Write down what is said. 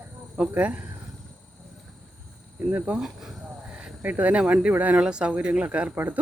ഒക്കെ. ഇന്നിപ്പോൾ വീട്ടിൽ തന്നെ വണ്ടി വിടാനുള്ള സൗകര്യങ്ങളൊക്കെ ഏർപ്പെടുത്തും.